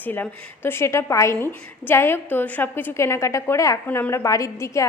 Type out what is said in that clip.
তো সেটা পাইনি। যাই হোক, তো সব কিছু কেনাকাটা করে এখন আমরা বাড়ির দিকে।